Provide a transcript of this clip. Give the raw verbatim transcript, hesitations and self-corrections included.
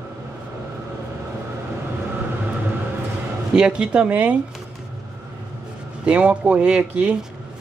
E aqui também tem uma correia aqui.